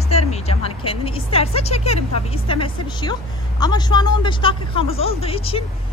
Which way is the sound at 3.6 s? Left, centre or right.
Centre.